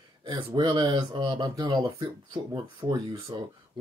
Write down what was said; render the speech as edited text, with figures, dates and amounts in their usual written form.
As well as I've done all the footwork for you. So